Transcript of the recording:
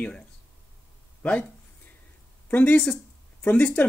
Right? From this term.